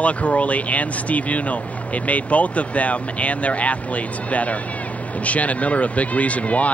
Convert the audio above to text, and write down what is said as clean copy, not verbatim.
Karolyi and Steve Nunno. It made both of them and their athletes better. And Shannon Miller, a big reason why.